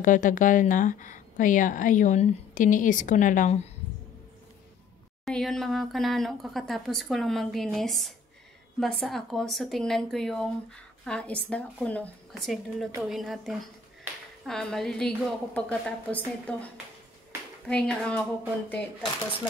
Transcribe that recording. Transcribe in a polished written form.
Tagal-tagal na, kaya ayun, tiniis ko na lang. Ayun mga kanano, kakatapos ko lang maglinis. Basa ako, so tingnan ko yung isda ko, no, kasi lulutuin natin. Maliligo ako pagkatapos nito. Pahinga lang ako konti, tapos.